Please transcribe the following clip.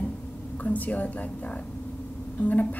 Conceal it like that. I'm gonna